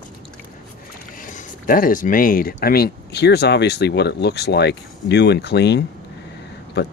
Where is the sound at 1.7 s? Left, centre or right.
Left.